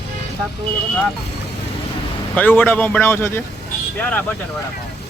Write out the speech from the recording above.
કયું વડાપાઉં બનાવો છો અત્યારે? પ્યારા બટર વડાપાવ.